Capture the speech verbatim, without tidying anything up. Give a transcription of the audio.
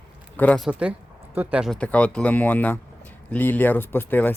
Красоти. Тут теж ось така от лимонна лілія розпустилась.